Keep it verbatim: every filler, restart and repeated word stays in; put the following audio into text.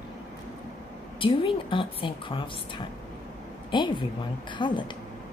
During arts and crafts time, everyone colored.